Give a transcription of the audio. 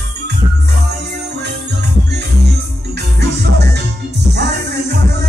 You so.